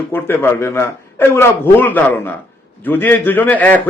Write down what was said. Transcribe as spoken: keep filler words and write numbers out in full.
করতে পারবে না, এগুলা ভুল ধারণা। যদি এই দুজনে এক।